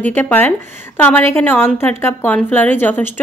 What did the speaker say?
দিতে পারেন। তো আমার এখানে 1/3 কাপ কর্নফ্লাওয়ারই যথেষ্ট।